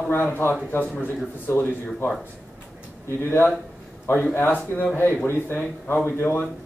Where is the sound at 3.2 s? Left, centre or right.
Left.